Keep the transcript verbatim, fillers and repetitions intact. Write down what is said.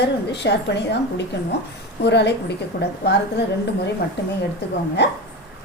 வந்து ஷேர் பண்ணி தான் குடிக்கணும், ஒரு ஆளே குடிக்கக்கூடாது. வாரத்தில் ரெண்டு முறை மட்டுமே எடுத்துக்கோங்க.